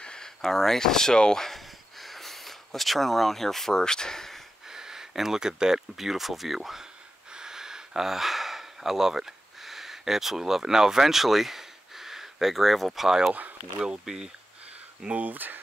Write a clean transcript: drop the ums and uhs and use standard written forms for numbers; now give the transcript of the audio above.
All right, so let's turn around here first and look at that beautiful view. I love it. Absolutely love it. Now eventually that gravel pile will be moved.